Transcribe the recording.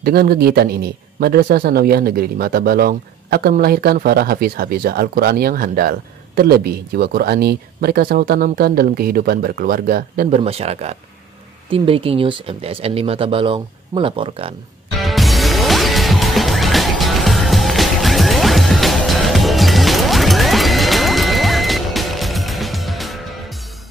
Dengan kegiatan ini, Madrasah Tsanawiyah Negeri 5 Tabalong akan melahirkan para hafiz-hafizah Al-Quran yang handal. Terlebih jiwa Qurani mereka selalu tanamkan dalam kehidupan berkeluarga dan bermasyarakat. Tim Breaking News MTSN 5 Tabalong melaporkan.